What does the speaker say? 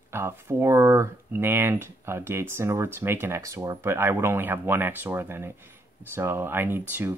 4 NAND gates in order to make an XOR, but I would only have one XOR then. So I need to